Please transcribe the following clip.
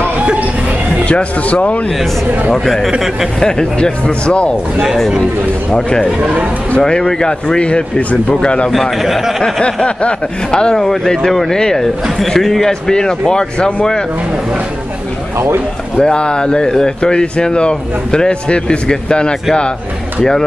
Just the song? Yes. Okay. Just the song, maybe. Okay. So here we got three hippies in Bucaramanga. I don't know what they're doing here. Shouldn't you guys be in a park somewhere? Le estoy diciendo tres hippies que están acá y ahora.